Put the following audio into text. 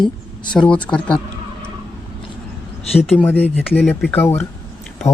सर्वच करतात. शेतीमध्ये घेतलेल्या पिकावर.